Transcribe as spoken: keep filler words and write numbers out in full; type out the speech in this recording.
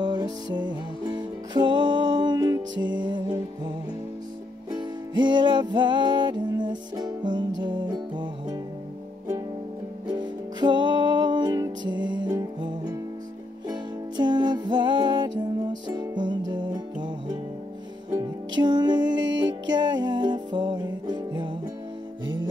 Och säga kom tillbaks. Hela världen är så underbar. Kom tillbaks. Den här världen var så underbar. Det kunde lika gärna varit jag. Lilla.